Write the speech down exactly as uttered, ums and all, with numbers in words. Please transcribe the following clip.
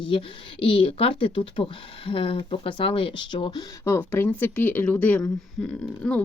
І карти тут по- е, показали, що е, в принципі люди м, ну,